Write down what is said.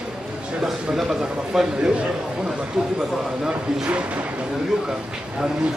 Bazalaka bafani na yo, mpona bato mpe bazalaka na besoin ya koyoka.